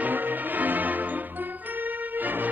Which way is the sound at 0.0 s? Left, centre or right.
Right.